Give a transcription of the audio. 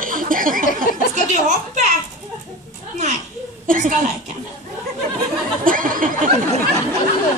Skal du hoppe? Nei, det skal jeg ikke.